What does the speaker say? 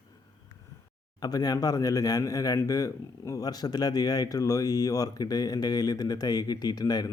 അപ്പോൾ ഞാൻ പറഞ്ഞല്ലോ, ഞാൻ 2 വർഷത്തിലധികമായിട്ടുള്ളൂ ഈ ഓർക്കിഡ് എന്റെ കയ്യിൽ ഇതിന്റെ തൈ കിട്ടിയിട്ടുണ്ടായിരുന്നു.